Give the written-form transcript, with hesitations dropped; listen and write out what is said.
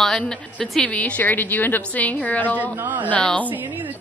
On the TV. Sherry, did you end up seeing her at all? I did not. No. I didn't see any of the